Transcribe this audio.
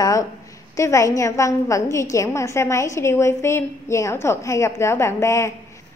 Tuy vậy, nhà văn vẫn di chuyển bằng xe máy khi đi quay phim, diễn ảo thuật hay gặp gỡ bạn bè.